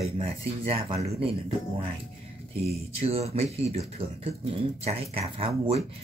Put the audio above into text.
Mà sinh ra và lớn lên ở nước ngoài thì chưa mấy khi được thưởng thức những trái cà pháo muối.